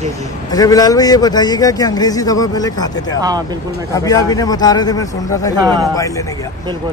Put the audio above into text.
जी। अच्छा बिलाल भाई, ये बताइएगा कि अंग्रेजी दवा पहले खाते थे आप? हाँ बिल्कुल, मैं अभी आप इन्हें बता रहे थे, मैं सुन रहा था जब मैं मोबाइल लेने गया। बिल्कुल।